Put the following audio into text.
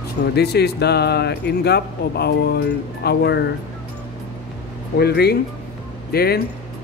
So this is the end gap of our oil ring. Then